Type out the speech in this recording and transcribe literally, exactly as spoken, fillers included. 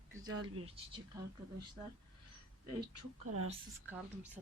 Güzel bir çiçek arkadaşlar. Ve çok kararsız kaldım.